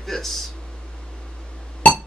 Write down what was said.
This.